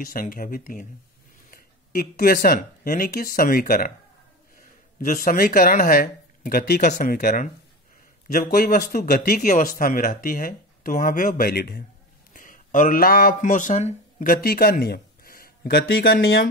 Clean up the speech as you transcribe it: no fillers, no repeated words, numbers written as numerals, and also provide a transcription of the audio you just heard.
संख्या भी 3 है। इक्वेशन यानी कि समीकरण, जो समीकरण है गति का समीकरण, जब कोई वस्तु गति की अवस्था में रहती है तो वहां पे वह वैलिड है। और law of motion, गति का नियम, गति का नियम।